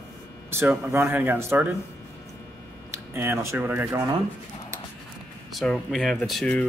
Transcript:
So I've gone ahead and gotten started, and I'll show you what I got going on. So we have the two